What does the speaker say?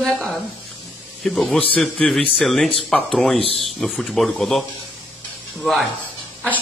Recado. Riba, você teve excelentes patrões no futebol de Codó? Vários. Acho